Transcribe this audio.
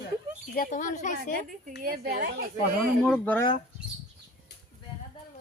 যত মানুষ আইছে। মোরগ ধরা।